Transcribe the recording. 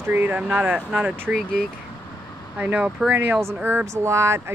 Street. I'm not a tree geek. I know perennials and herbs a lot. I